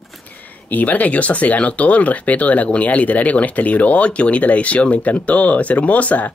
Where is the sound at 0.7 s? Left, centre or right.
Left.